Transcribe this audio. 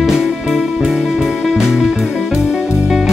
(no speech)